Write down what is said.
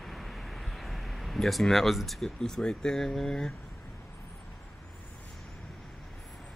I'm guessing that was the ticket booth right there.